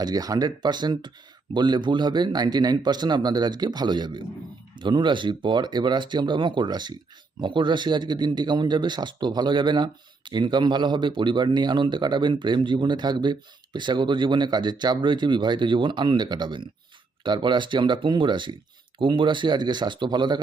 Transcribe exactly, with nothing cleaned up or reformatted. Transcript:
আজকে hundred percent বললে ভুল হবে, ninety nine percent আপনাদের আজকে ভালো যাবে। ধনুরাশির পর এবার আসছি আমরা মকর রাশি। মকর রাশি আজকে দিনটি কেমন যাবে? স্বাস্থ্য ভালো যাবে না, ইনকাম ভালো হবে, পরিবার নিয়ে আনন্দে কাটাবেন, প্রেম জীবনে থাকবে, পেশাগত জীবনে কাজের চাপ রয়েছে, বিবাহিত জীবন আনন্দে কাটাবেন। তারপর আসছি আমরা কুম্ভ রাশি। কুম্ভ রাশি আজকে স্বাস্থ্য ভালো দেখা।